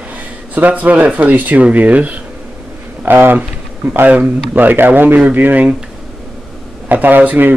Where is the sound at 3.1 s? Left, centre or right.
Right.